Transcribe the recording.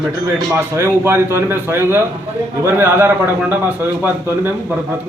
Material పెట్టి మా స్వయం ఉపాధితో మేము స్వయంగా ఎవరి మీద ఆధారపడకుండా మా స్వయం ఉపాధితో మేము.